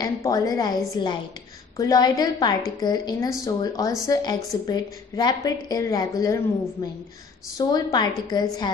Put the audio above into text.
And polarize light. Colloidal particles in a sol also exhibit rapid irregular movement. Sol particles have